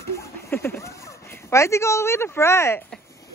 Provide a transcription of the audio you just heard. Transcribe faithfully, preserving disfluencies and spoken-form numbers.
Why did you go all the way to the front?